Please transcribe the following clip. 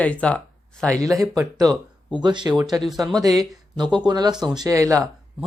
यायचा. सायलीला हे पटतं. उगाच शेवटच्या दिवसांमध्ये नको कोणाला संशय यायला.